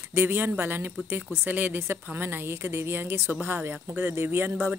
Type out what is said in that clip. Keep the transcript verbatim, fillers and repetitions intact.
දෙවියන් බලන්නේ පුතේ කුසලයේ දෙස පමණයි. ඒක දෙවියන්ගේ ස්වභාවයක්. මොකද දෙවියන් බවට